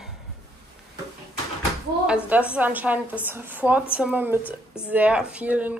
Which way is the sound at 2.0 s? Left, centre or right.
Centre.